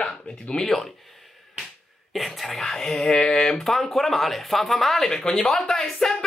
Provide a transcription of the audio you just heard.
22 milioni. Niente, raga, fa ancora male, fa male perché ogni volta è sempre